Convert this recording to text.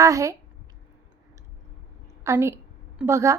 आहे. आणि बघा.